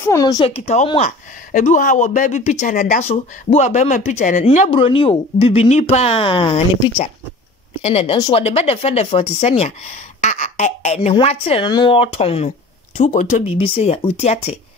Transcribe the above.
Phone no nso ekita wɔn a, ebi wɔ ha wɔ baa bi picture na ɛda so, bi wɔ bɛrima picture na nyɛ buroni o, bibini paa ne picture ɛna ɛda nso wɔde bɛdɛfɛdɛfɛ ɔte sɛnea ne ho akyerɛ no na ɔretɔn no. Tu kɔtɔ biribi sɛ yɛ oti ate.